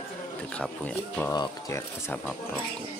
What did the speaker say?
Juga punya box, sama box.